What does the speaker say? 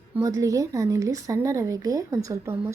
ಮೊದಲಿಗೆ ನಾನಿಲ್ಲಿ ಸಣ್ಣ ರವೆಗೆ ಒಂದು ಸ್ವಲ್ಪ.